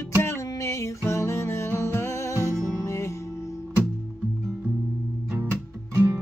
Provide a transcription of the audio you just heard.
Telling me you're falling out of love with me.